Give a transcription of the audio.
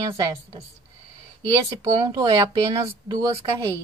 Extras. E esse ponto é apenas duas carreiras.